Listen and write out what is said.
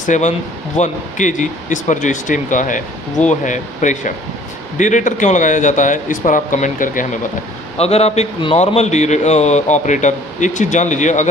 71 kg इस पर जो स्टीम का है वो है प्रेशर। डीरेटर क्यों लगाया जाता है, इस पर आप कमेंट करके हमें बताएं। अगर आप एक नॉर्मल ऑपरेटर, एक चीज़ जान लीजिए, अगर